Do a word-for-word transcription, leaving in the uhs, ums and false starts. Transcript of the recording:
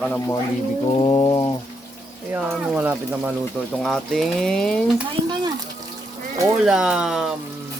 Ka naman, baby ko. Ayan, malapit na maluto itong ating Kain ka na. ulam.